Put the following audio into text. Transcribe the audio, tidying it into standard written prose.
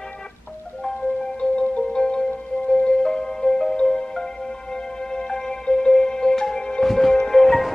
(no speech)